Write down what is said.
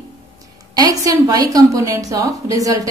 X and Y components of resultant.